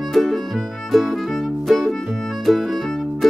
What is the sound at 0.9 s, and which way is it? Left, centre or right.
Music, centre.